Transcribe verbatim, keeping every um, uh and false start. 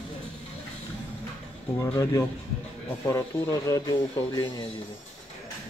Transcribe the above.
Бұл радио аппаратура, радиоуправление дейді.